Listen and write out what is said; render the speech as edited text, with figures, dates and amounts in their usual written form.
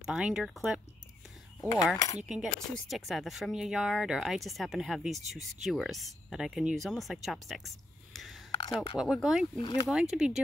Binder clip, or you can get two sticks either from your yard, or I just happen to have these two skewers that I can use almost like chopsticks. So what you're going to be doing.